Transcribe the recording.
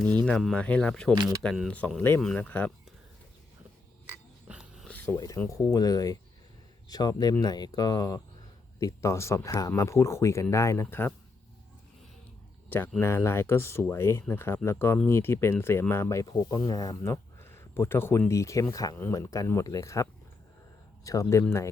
นี้นำมาให้รับชมกัน2เล่มนะครับ สวยทั้งคู่เลย ชอบเล่มไหนก็ ติดต่อสอบถามมาพูดคุยกันได้นะครับ จากนารายณ์ก็สวยนะครับ แล้วก็มีดที่เป็นเสมาใบโพก็งามเนาะ พุทธคุณดีเข้มขลังเหมือนกันหมดเลยครับ ชอบเล่มไหน